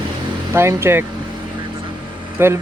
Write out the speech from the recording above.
Time check. 12.